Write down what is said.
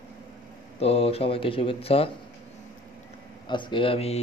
তো সবাইকে শুভেচ্ছা। আজকে আমি